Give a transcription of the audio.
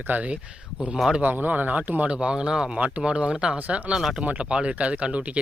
இருக்காது. ஒரு மாடு வாங்கணும். ஆனால் நாட்டு மாடு வாங்கினா, மாட்டு மாடு வாங்கினா தான் ஆசை. ஆனால் நாட்டு மாட்டில் பால் இருக்காது. கண்டுக்குட்டிக்கு.